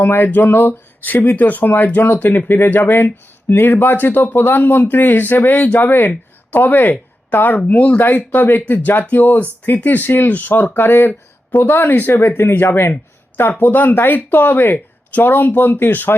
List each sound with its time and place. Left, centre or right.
0.0 s speech: left